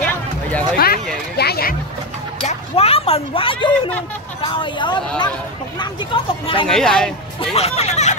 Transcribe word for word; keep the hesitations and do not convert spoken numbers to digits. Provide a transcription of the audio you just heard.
Bây giờ có ý kiến gì? Dạ dạ. Dạ quá mừng quá vui luôn. Trời ơi, một năm, một năm chỉ có một ngày. Sao nghỉ rồi? Nghỉ rồi.